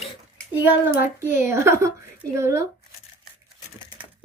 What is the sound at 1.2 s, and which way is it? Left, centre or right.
A woman's voice, centre.